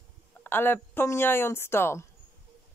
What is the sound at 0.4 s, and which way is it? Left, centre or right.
Speech, left.